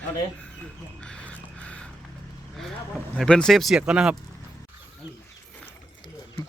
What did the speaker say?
เอาเลย ให้เพื่อน save เสียกก่อนนะครับ